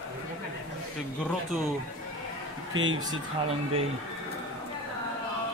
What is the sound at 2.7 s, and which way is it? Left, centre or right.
Speech, right.